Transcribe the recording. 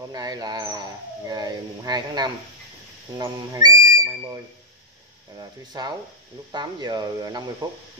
Hôm nay là ngày mùng 2 tháng 5 năm 2020, là thứ sáu, lúc 8 giờ 50 phút.